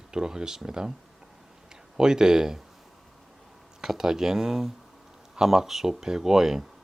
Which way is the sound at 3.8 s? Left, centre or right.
Centre.